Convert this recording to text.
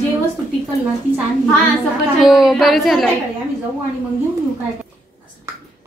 जे वस्तू टिकल ना तीच आणली. हा, सफरचंद. हो, बरं झालं. संध्याकाळी आम्ही जाऊ आणि मग घेऊन येऊ काय.